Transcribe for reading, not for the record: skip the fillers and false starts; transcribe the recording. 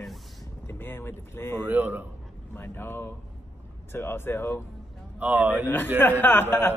The man with the plan. For real though. My dog took Offset hoe. Oh, you dirty, bro.